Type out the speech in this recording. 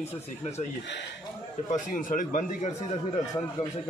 से सीखना चाहिए कि पसी हून सड़क बंद ही करसी तो फिर कम से।